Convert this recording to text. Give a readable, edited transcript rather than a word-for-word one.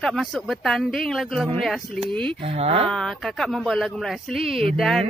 Kakak masuk bertanding lagu-lagu Melayu asli. Kakak membawa lagu Melayu asli dan